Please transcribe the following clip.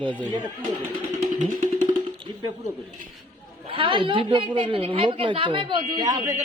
ডিব্বে পুরো করে। খাওয়ার লোক নাই। ডিব্বে পুরো করে, লোক নাই তো। জামাই বউ দুইজন।